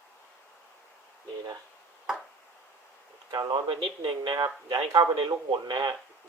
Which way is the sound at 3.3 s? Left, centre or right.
Right.